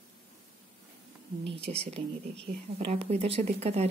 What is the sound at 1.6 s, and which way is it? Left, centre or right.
Speech, right.